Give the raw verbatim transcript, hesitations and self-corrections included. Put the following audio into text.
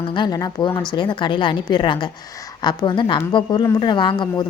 இல்லைன்னா போங்கன்னு சொல்லி அந்த கடையில் அனுப்பிடுறாங்க. அப்போ வந்து நம்ம பொருளை மட்டும் வாங்கும் போது.